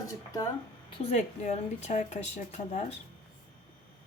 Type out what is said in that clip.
Azıcık da tuz ekliyorum. Bir çay kaşığı kadar.